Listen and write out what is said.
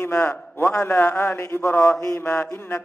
وعلى آل إبراهيم إنك.